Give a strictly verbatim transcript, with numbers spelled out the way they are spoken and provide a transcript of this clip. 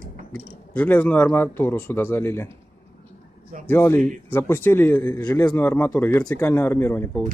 Железную арматуру сюда залили. Сделали, запустили железную арматуру, вертикальное армирование получилось.